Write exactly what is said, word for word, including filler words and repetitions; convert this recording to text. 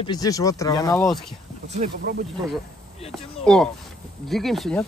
Пиздишь, вот трава. Я на лодке. Пацаны, попробуйте тоже. Я тяну. О, двигаемся, нет?